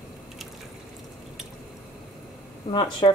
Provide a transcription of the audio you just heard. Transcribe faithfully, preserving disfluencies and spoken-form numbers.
I'm not sure.